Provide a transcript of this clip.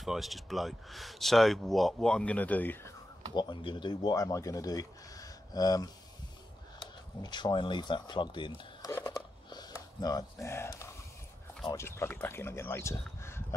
Just blow. So what I'm going to do? What am I going to do? I'm going to try and leave that plugged in. No, I'll just plug it back in again later.